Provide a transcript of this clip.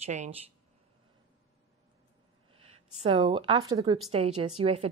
Change. So after the group stages, UEFA